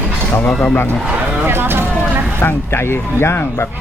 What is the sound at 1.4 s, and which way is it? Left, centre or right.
Speech, right.